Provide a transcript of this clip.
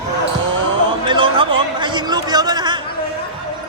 โอ้ไม่ลงครับผมให้ยิงลูกเดียวด้วยนะฮะ